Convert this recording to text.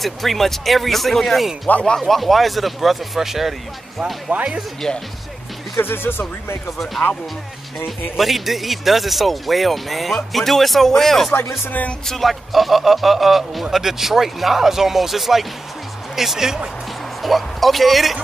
To pretty much every single thing. Why is it a breath of fresh air to you? Why is it? Yeah. Because it's just a remake of an album. But he does it so well, man. He do it so well. It's like listening to like a Detroit Nas almost. It's like, okay.